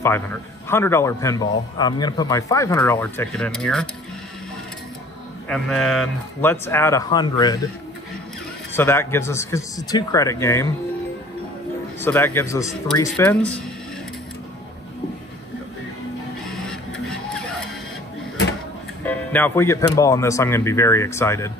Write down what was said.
$500, $100 pinball. I'm going to put my $500 ticket in here. And then let's add 100. So that gives us, because it's a 2 credit game. So that gives us 3 spins. Now, if we get pinball on this, I'm going to be very excited.